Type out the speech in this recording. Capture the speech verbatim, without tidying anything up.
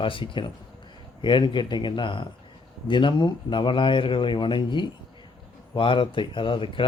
வாசிக்கணும். ஏன்னு கேட்டிங்கன்னா, தினமும் நவநாயகர்களை வணங்கி வாரத்தை, அதாவது கிழ.